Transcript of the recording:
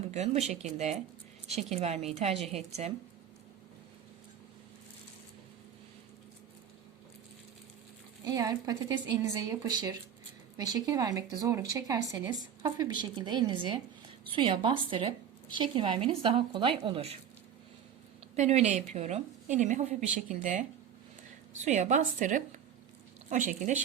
Bugün bu şekilde şekil vermeyi tercih ettim. Eğer patates elinize yapışır ve şekil vermekte zorluk çekerseniz hafif bir şekilde elinizi suya bastırıp şekil vermeniz daha kolay olur. Ben öyle yapıyorum. Elimi hafif bir şekilde suya bastırıp o şekilde.